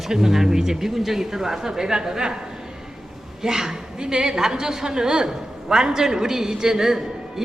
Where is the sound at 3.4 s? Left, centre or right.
Centre.